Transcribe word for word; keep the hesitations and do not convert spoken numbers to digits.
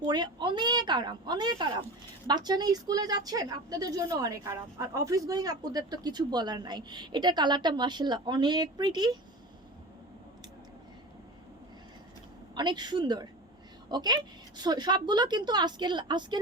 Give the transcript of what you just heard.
পরে অনেক আরাম, অনেক আরাম। বাচ্চা নিয়ে স্কুলে যাচ্ছেন, আপনাদের জন্য অনেক আরাম। আর অফিস গোয়িং আপুদের তো কিছু বলার নাই। এটার কালারটা মাশাআল্লাহ অনেক প্রিটি, অনেক সুন্দর। ওকে, সবগুলো কিন্তু আজকের আজকের।